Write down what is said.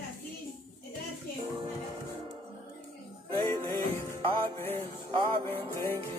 Lately, I've been thinking.